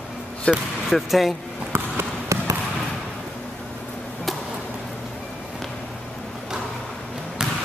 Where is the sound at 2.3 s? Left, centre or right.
Right.